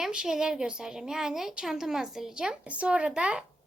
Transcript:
Şeyleri göstereceğim. Yani çantamı hazırlayacağım. Sonra da